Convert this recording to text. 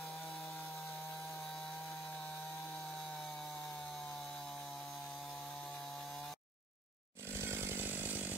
(no speech)